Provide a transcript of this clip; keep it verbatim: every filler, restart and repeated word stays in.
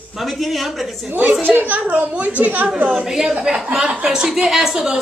Mami tiene hambre, que se joda. Muy Chin arroz, muy chin arroz. Yeah, but, ma- but she did ask for the.